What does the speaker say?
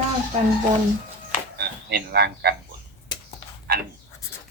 ล่างกันบน เออเน้นล่างกันบน อัน